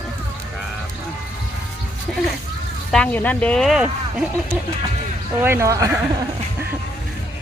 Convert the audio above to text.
ครับ ตั้งอยู่นั่นเด้อ โอ้ยเนาะ